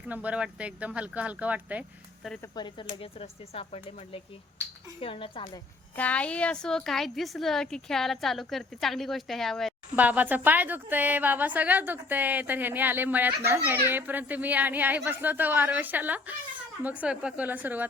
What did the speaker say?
एक नंबर वाटतंय, एकदम हलकं हलकं वाटतंय. तर इथं परी तर लगेच रस्ते सापडले, म्हणले की खेळणं चालू आहे. काही असो, काय दिसलं की खेळायला चालू करते. चांगली गोष्ट आहे. ह्या वयात बाबाचा पाय दुखतंय, बाबा सगळं दुखतंय. तर ह्यानी आले मळ्यातनं. ह्यानी येईपर्यंत मी आणि आई बसलो होतो वारवशाला. मग स्वयंपाकाला सुरुवात.